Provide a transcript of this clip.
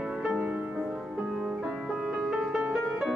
(no speech)